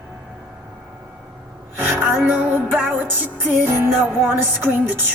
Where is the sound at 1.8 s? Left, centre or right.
Right.